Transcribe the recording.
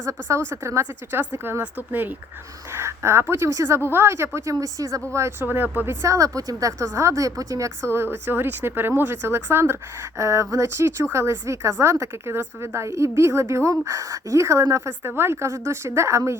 Записалося 13 учасників на наступний рік. А потім всі забувають, а потім всі забувають, що вони пообіцяли, а потім дехто згадує, потім, як цьогорічний переможець Олександр, вночі чухали свій казан, так як він розповідає, і бігли бігом, їхали на фестиваль, кажуть, дощ іде, а ми